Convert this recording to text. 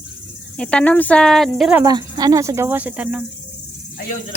Itanom sa dira ba? Ana sa gawas itanom. Ayaw.